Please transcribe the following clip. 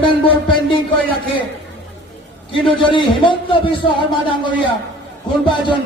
পেমেণ্টবোৰ pending কৰি ৰাখে। কিন্তু যদি হিমন্ত বিশ্ব শৰ্মা ডাঙৰীয়া কোনোবা এজন।